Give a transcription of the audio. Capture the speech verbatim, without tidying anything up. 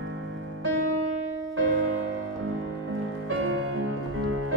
(no speech)